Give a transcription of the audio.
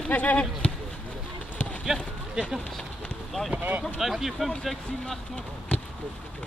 Ja. 3, 4, 5, 6, 7, 8, 9.